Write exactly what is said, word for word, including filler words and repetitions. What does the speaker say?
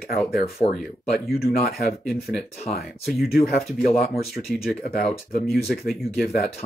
Out there for you, but you do not have infinite time. So you do have to be a lot more strategic about the music that you give that time.